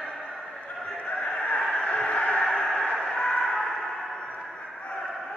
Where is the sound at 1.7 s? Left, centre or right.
Left.